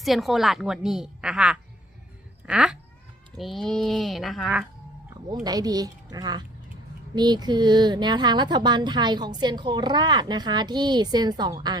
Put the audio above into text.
เซียนโคราชงวดนี้นะคะ อ่ะ นี่นะคะเอามุมใดดีนะคะ นี่คือแนวทางรัฐบาลไทยของเซียนโคราชนะคะ ที่เซียนสองอ่าน